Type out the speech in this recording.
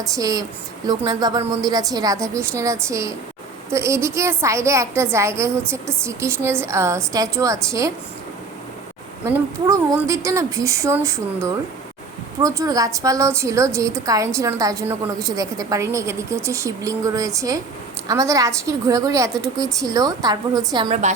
আছে, লোকনাথ বাবার মন্দির আছে, রাধাকৃষ্ণের আছে। তো এদিকে সাইডে একটা জায়গায় হচ্ছে একটা শ্রীকৃষ্ণের স্ট্যাচু আছে। মানে পুরো মন্দিরটা না ভীষণ সুন্দর। প্রচুর গাছপালাও ছিল, যেহেতু কারেন্ট ছিল না তার জন্য কোনো কিছু দেখাতে পারিনি। এদিকে হচ্ছে শিবলিঙ্গ রয়েছে। আমাদের আজকের ঘোরাঘুরি এতটুকুই ছিল। তারপর হচ্ছে আমরা।